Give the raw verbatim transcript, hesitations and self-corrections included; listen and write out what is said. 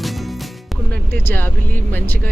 అనుకున్నట్టే జాబిలి మంచిగా.